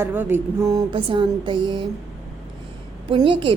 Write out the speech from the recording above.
సర్వవిఘ్నోపశాంతయే.